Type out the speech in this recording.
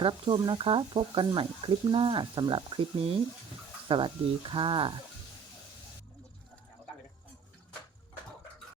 รับชมนะคะ พบกันใหม่คลิปหน้าสำหรับคลิปนี้ สวัสดีค่ะ